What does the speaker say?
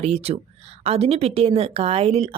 അറിയിച്ചു. അതിനു പിറ്റേന്ന് കായലിൽ.